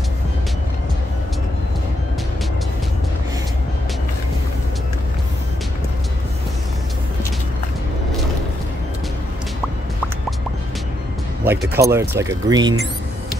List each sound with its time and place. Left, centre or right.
11.4 s speech: centre